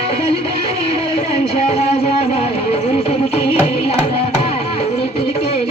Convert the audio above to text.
दलितांनी दलितांच्या राजा.